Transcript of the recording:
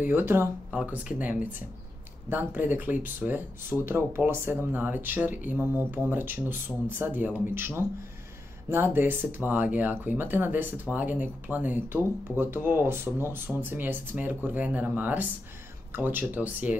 Jutro, Balkonski dnevnici. Dan pred eklipsu je, sutra u 6:30 navečer imamo pomračinu sunca, djelomičnu, na 10 vage. Ako imate na 10 vage neku planetu, pogotovo osobnu, Sunce, Mjesec, Merkur, Venera, Mars, ovo ćete osjetiti.